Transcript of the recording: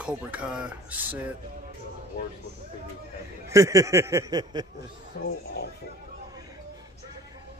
Cobra Kai set. Worst looking figures ever. So awful.